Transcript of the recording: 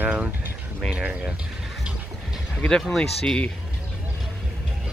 Around the main area. I could definitely see.